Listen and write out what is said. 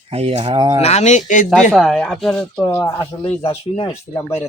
হাইয়া হ্যাঁ। না আমি এই চাচা, আপনার তো আসলে যা শুনে আসছিলাম বাইরে।